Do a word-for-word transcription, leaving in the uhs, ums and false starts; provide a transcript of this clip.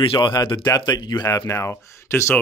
Y'all had the depth that you have now to so.